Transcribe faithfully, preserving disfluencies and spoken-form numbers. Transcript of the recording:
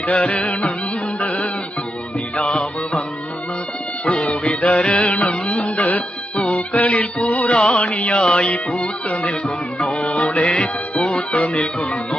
വിതരണുണ്ട്, പൂനിലാവ് വന്ന് പൂവിതരണുണ്ട്. പൂക്കളിൽ പൂറാണിയായി പൂത്തു നിൽക്കുന്നോളെ, പൂത്തു നിൽക്കുന്നു.